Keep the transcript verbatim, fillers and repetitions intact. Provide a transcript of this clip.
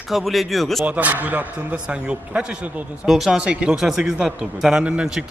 Kabul ediyoruz. Bu adam gol attığında sen yoktun. Kaç yaşında doğdun sen? doksan sekiz. doksan sekizde attı o golü. Sen annenden çıktın.